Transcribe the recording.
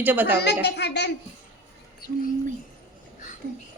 બીજો બતાવો બેટા. દેખા બેન.